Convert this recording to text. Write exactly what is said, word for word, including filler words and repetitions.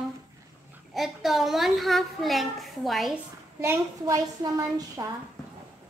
Ito, one half lengthwise. Lengthwise naman siya.